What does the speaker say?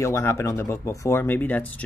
What happened on the book before. Maybe that's